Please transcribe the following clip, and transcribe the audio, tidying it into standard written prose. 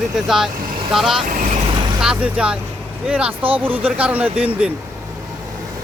যায়, যারা কাজে যায়, এই রাস্তা অবরোধের কারণে দিন দিন।